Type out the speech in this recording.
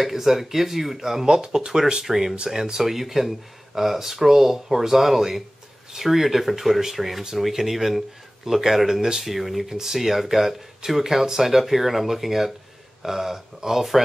Is that it gives you multiple Twitter streams, and so you can scroll horizontally through your different Twitter streams, and we can even look at it in this view, and you can see I've got two accounts signed up here, and I'm looking at all friends.